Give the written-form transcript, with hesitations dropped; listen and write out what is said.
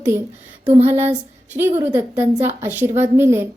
तुम्हाला श्री गुरुदत्तांचा आशीर्वाद मिळेल.